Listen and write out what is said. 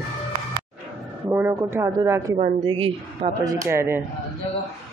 मोना को उठा दो, राखी बांधेगी, पापा जी कह रहे हैं।